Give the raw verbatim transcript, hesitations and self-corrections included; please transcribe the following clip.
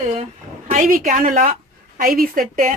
I V cannula, I V set.